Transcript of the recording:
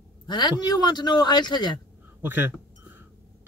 And anything you want to know, I'll tell you. Okay.